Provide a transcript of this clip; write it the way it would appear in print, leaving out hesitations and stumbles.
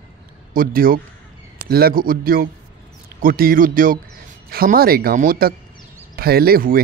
उद्योग, लघु उद्योग, कुटीर उद्योग हमारे गांवों तक फैले हुए।